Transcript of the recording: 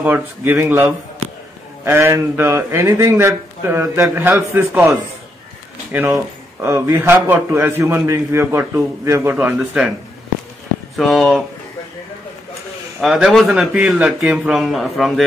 About giving love and anything that helps this cause. We have got to, as human beings, we have got to understand. So there was an appeal that came from.